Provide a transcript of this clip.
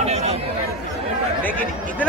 लेकिन इतना।